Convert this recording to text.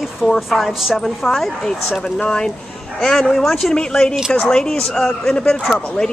457-5879. And we want you to meet Lady because Lady's in a bit of trouble. Lady.